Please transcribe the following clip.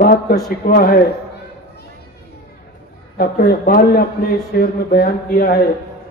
बात का शिकवा है। डॉक्टर इकबाल ने अपने इस शेर में बयान किया है।